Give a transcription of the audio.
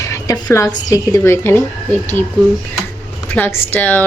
একটা ফ্লাক্স রেখে দেবো এখানে। এটি ফ্লাক্সটা।